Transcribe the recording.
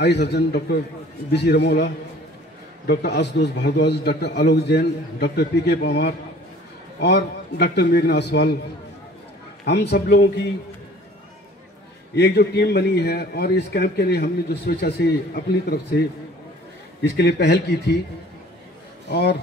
Eye surgeon doctor BC Ramola, doctor Ashutosh Bhardwaj, doctor Alok Jain, doctor PK Pawar और doctor मेघना असवाल, हम सब लोगों की एक जो टीम बनी है और इस कैंप के लिए हमने जो स्वेच्छा से अपनी तरफ से इसके लिए पहल की थी और।